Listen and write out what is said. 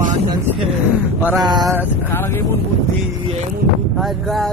Ora. Sekarang এমন বুদ্ধি, এমন বুদ্ধি। Hi guys.